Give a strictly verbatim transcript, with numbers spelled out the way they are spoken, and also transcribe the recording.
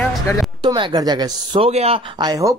तो मैं घर जाकर सो गया। I hope.